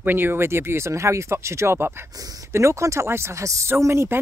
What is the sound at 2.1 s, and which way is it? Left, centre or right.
Speech, right.